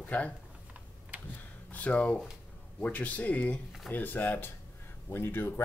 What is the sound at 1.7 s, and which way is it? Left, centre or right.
Speech, left.